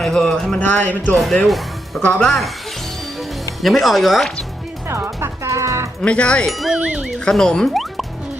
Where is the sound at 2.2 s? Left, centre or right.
Centre.